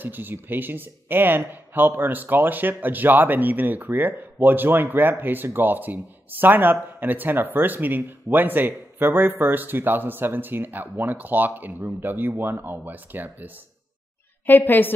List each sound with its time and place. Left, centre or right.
0.0 s speech: right
14.4 s a woman's voice: left